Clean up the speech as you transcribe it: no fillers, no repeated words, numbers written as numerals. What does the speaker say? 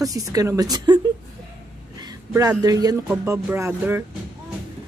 Sis ka na ba dyan? Brother yan ka ba, brother?